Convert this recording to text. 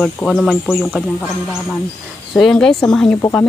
Kung ano man po yung kanyang karamdaman. So ayan guys, samahan niyo po kami.